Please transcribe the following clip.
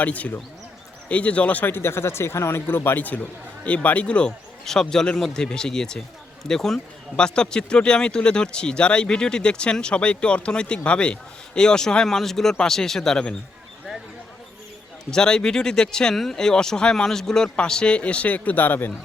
বাড়ি ছিল। এই যে জলাশয়টি দেখা যাচ্ছে, এখানে অনেকগুলো বাড়ি ছিল। এই বাড়িগুলো সব জলের মধ্যে ভেসে গিয়েছে। দেখুন, বাস্তব চিত্রটি আমি তুলে ধরছি। যারা এই ভিডিওটি দেখছেন সবাই একটু অর্থনৈতিকভাবে এই অসহায় মানুষগুলোর পাশে এসে দাঁড়াবেন। যারা এই ভিডিওটি দেখছেন এই অসহায় মানুষগুলোর পাশে এসে একটু দাঁড়াবেন।